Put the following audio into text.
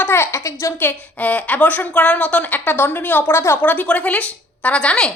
এক একজনকে অ্যাবর্শন করার মতন একটা দণ্ডনীয় অপরাধে অপরাধী করে ফেলিস? তারা জানে?